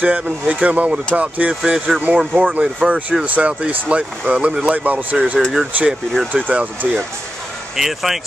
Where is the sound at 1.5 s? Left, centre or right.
Centre.